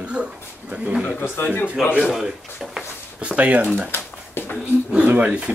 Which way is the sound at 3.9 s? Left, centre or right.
Left.